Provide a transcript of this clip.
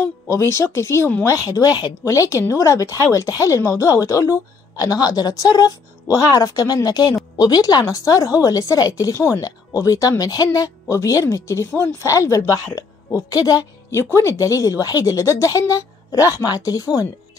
وبيشك فيهم واحد واحد، ولكن نورة بتحاول تحل الموضوع وتقوله أنا هقدر أتصرف وهعرف كمان مكانه. وبيطلع نصار هو اللي سرق التليفون، وبيطمن حنة وبيرمي التليفون في قلب البحر، وبكده يكون الدليل الوحيد اللي ضد حنة راح مع التليفون.